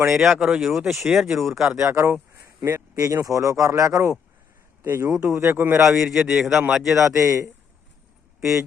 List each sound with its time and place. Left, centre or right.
0.1 s speech: centre
1.9 s speech: right
2.4 s a sound: right
3.0 s speech: right
5.1 s a man's voice: centre
5.4 s speech: right
5.7 s a man's voice: centre
7.2 s speech: right